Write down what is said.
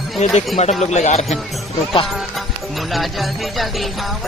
ये देख मैडम लोग लगा रहे हैं रोपा।